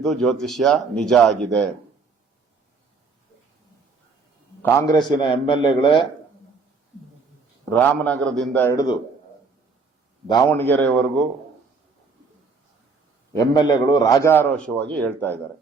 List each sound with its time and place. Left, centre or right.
0.0 s a man's voice: centre
4.6 s a man's voice: centre
7.6 s a man's voice: centre
10.2 s a man's voice: centre
13.3 s a man's voice: centre